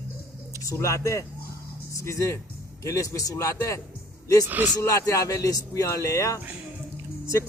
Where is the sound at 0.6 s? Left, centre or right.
Left.